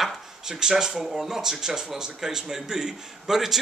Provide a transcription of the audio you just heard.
Successful or not successful as the case may be, but it